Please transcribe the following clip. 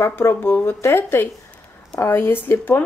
Попробую вот этой. Если помните.